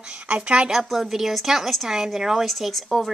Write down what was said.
I've tried to upload videos countless times and it always takes over